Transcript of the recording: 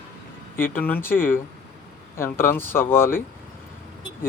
ఇటు నుంచి ఎంట్రన్స్ అవ్వాలి.